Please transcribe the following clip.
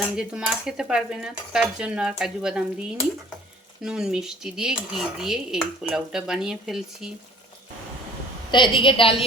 যেহেতু মা খেতে পারবে না, তার জন্য আর কাজু বাদাম দিইনি। নুন মিষ্টি দিয়ে ঘি দিয়ে এই পোলাওটা বানিয়ে ফেলছি। তো এদিকে ডালিয়া।